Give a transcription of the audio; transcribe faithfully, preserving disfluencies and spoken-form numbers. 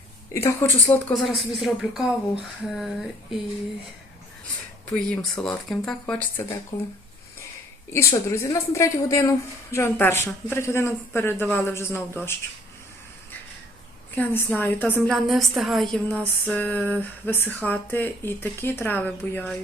І так хочу солодко, зараз собі зроблю каву е- і поїм солодким. Так хочеться деколи. І що, друзі, у нас на третю годину, вже он перша. На третю годину передавали вже знов дощ. Я не знаю, та земля не встигає в нас е, висихати, і такі трави буяють.